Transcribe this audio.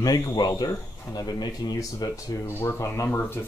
MIG welder, and I've been making use of it to work on a number of different